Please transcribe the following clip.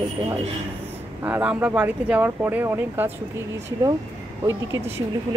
ফেলতে হয়। আর আমরা বাড়িতে যাওয়ার পরে অনেক গাছ শুকিয়ে গিয়েছিল। ওইদিকে যে শিউলি ফুলের।